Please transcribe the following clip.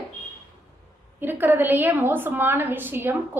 இருக்கிறதுலையே மோசமான விஷயம்.